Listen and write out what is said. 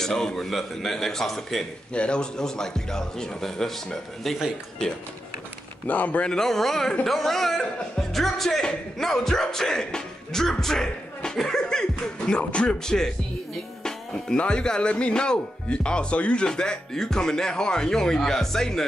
Those were nothing. That cost a penny. Yeah, that was like $3. Yeah, that's nothing. They fake. Yeah. Nah, Brandon, don't run. Don't run. Drip check. No, drip check. Drip check. No, drip check. Nah, you gotta let me know. Oh, so you just that, you coming that hard and you don't even gotta say nothing.